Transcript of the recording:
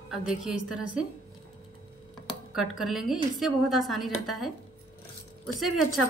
अब देखिए इस तरह से कट कर लेंगे, इससे बहुत आसानी रहता है, उससे भी अच्छा।